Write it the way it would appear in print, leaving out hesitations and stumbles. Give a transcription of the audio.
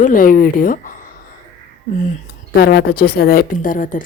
Live video. తర్వాత వచ్చేసి అది అయిపోయిన తర్వాత.